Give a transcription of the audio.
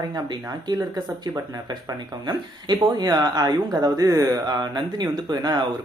அப்படின்னா கீழே இருக்க சப்ஸ்கிரைப் பட்டனை ப்ரெஸ் பண்ணிக்கோங்க. இப்போ இவங்க அதாவது நந்தினி வந்து இப்போ என்ன ஒரு